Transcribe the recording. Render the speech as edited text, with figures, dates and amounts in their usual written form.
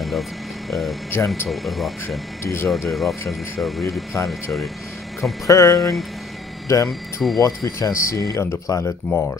Of gentle eruption. These are the eruptions which are really planetary, comparing them to what we can see on the planet Mars.